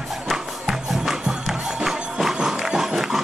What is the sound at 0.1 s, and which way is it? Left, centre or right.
Music, centre.